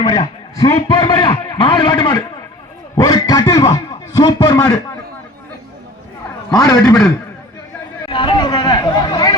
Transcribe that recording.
Super மாடியா, மாடு மாட்டு மாடு, ஒரு கட்டில் வா, சூப்பர் மாடு, மாடு வெற்றி பெற்றது.